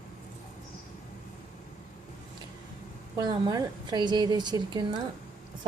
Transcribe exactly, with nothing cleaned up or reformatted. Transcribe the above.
ഇപ്പോൾ നമ്മൾ ഫ്രൈ ചെയ്ത് വെച്ചിരിക്കുന്ന.